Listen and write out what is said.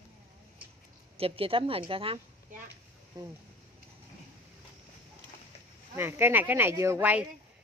Chụp chị tấm hình coi Thắm. Dạ. Ừ. Nè, cái này vừa quay.